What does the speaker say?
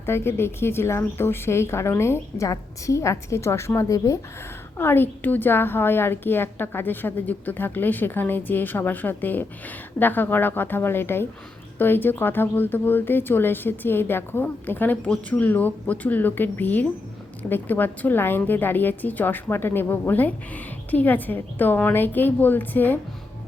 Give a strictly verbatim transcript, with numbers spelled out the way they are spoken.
ডাক্তারকে দেখিয়েছিলাম, তো সেই কারণে যাচ্ছি। আজকে চশমা দেবে। আর একটু যা হয় আর কি, একটা কাজের সাথে যুক্ত থাকলে সেখানে যেয়ে সবার সাথে দেখা করা, কথা বলা, এটাই। তো এই যে কথা বলতে বলতে চলে এসেছি। এই দেখো এখানে প্রচুর লোক, প্রচুর লোকের ভিড় দেখতে পাচ্ছ। লাইন দিয়ে দাঁড়িয়েছি চশমাটা নেব বলে, ঠিক আছে। তো অনেকেই বলছে।